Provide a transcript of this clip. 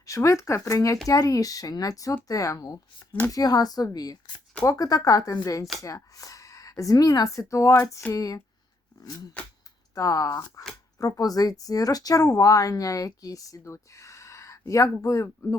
Швидке прийняття рішень на цю тему. Ніфіга собі. Поки така тенденція. Зміна ситуації. Так, пропозиції, розчарування якісь ідуть. Якби, ну,